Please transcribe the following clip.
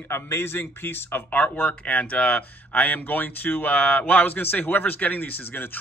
Amazing piece of artwork, and I am going to, well, I was going to say whoever's getting these is going to